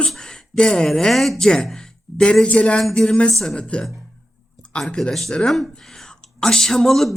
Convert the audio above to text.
Derece, derecelendirme sanatı arkadaşlarım. Aşamalı.